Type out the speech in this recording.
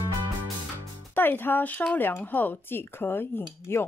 待它稍凉后即可饮用。